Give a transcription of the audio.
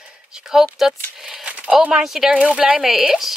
Dus ik hoop dat omaatje daar heel blij mee is.